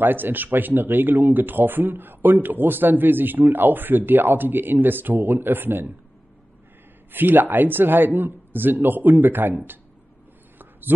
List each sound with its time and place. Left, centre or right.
0.0 s speech: right
7.1 s speech: right